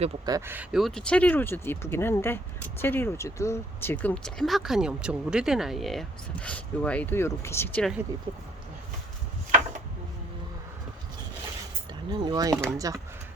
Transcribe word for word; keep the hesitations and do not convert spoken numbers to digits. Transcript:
볼까요? 요것도 체리로즈도 이쁘긴 한데 체리로즈도 지금 짤막하니 엄청 오래된 아이예요. 그래서 요 아이도 요렇게 식재를 해도 이쁠 것 같고요. 음, 일단은 요 아이 먼저.